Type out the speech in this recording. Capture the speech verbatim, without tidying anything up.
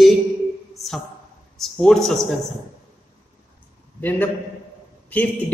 Eight sports suspension. Then the fifth.